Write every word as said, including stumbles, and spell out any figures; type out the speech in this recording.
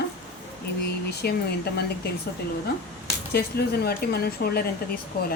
ఇవి ఈ విషయం ఎంతమందికి తెలుసో తెలియదు. చెస్ట్ లూజ్ని బట్టి మనం షోల్డర్ ఎంత తీసుకోవాలి.